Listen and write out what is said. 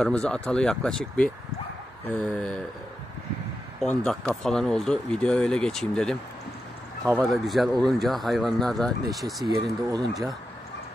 Atalı yaklaşık bir 10 dakika falan oldu. Video öyle geçeyim dedim. Hava da güzel olunca, hayvanlar da neşesi yerinde olunca.